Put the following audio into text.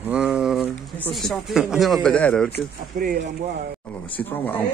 Così. Andiamo a vedere perché. Allora, si trova a un